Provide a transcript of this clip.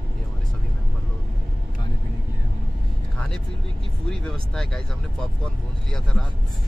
ये हमारे सभी मेंबर लोग हैं। खाने पीने के लिए हम खाने पीने की पूरी व्यवस्था है गाइस। हमने पॉपकॉर्न भूंज लिया था रात।